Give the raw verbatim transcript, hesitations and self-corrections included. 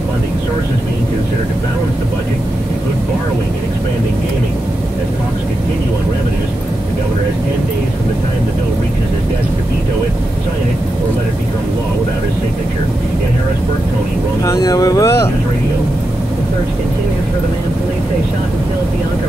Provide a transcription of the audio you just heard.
Funding sources being considered to balance the budget include borrowing and expanding gaming. As talks continue on revenues, the governor has ten days from the time the bill reaches his desk to veto it, sign it, or let it become law without his signature. In Harrisburg, Tony Romeo, News Radio. The search continues for the man police say shot and killed Bianca.